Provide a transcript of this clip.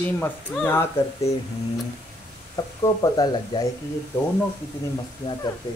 मस्तियाँ करते हैं, सबको पता लग जाए कि ये दोनों कितनी मस्तियाँ करते।